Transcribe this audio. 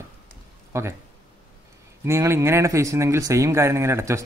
Okay, ഇനി നിങ്ങൾ ഇങ്ങനെയാണ് ഫേസ് ചെയ്യുന്നതെങ്കിൽ സെയിം കാര്യം നിങ്ങളുടെ അടുത്ത.